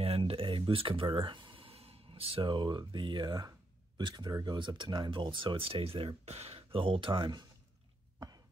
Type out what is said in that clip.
And a boost converter. So the boost converter goes up to 9 volts, so it stays there the whole time.